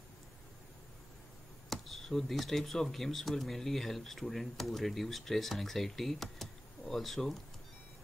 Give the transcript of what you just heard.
So these types of games will mainly help students to reduce stress and anxiety also.